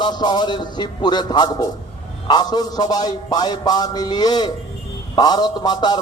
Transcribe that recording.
শহরের শিবপুরে থাকব। আসুন সবাই পায়ে পা মিলিয়ে ভারত মাতার।